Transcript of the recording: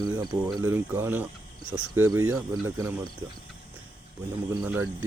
അപ്പോൾ എല്ലാവരും കാണുക, സബ്സ്ക്രൈബ് ചെയ്യുക, ബെല്ലൈക്കൺ അമർത്തുക. അപ്പോൾ നമുക്ക് നല്ല.